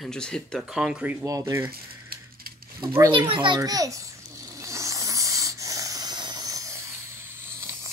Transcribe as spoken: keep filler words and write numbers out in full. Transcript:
And just hit the concrete wall there really hard. Like this.